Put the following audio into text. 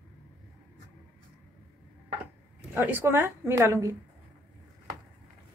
और इसको मैं मिला लूंगी।